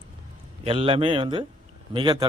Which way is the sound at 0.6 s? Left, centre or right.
Centre.